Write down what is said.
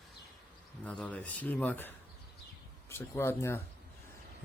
Na dole jest ślimak, przekładnia.